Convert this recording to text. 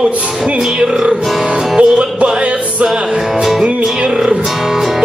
Мир улыбается, мир.